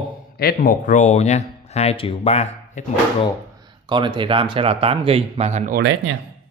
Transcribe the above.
S1 Pro nha, 2 triệu 3 S1 Pro. Con này thì RAM sẽ là 8 GB, màn hình OLED nha.